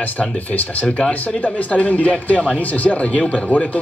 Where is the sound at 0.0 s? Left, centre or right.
Left.